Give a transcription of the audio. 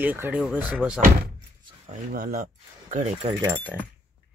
ये खड़े हो गए, सुबह साफ सफाई वाला खड़े कर जाता है।